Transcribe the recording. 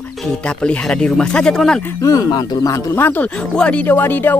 Kita pelihara di rumah saja teman-teman. Mantul, mantul, mantul. Wadidaw, wadidaw.